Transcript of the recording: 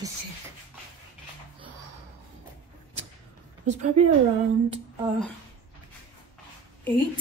Just check. It was probably around 8.